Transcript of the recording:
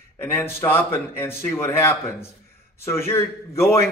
And then stop and see what happens. So as you're going